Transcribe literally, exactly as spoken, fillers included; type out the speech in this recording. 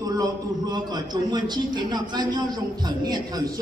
Tu lô tu lúa có chúng mình chỉ cái nó cái nhau rong thở nhẹ thở.